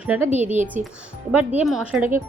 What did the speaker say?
মশলাটা দিয়ে দিয়েছি। এবার দিয়ে মশলাটাকে।